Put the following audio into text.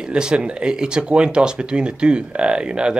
Listen, it's a coin toss between the two. You know,